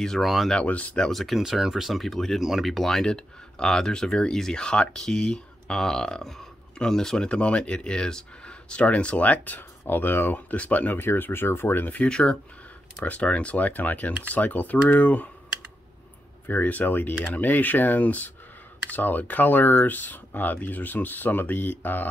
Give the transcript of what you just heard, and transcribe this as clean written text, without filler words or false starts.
Are on. That was a concern for some people who didn't want to be blinded. There's a very easy hotkey on this one at the moment. It is start and select, although this button over here is reserved for it in the future. Press start and select and I can cycle through various LED animations, solid colors. These are some of the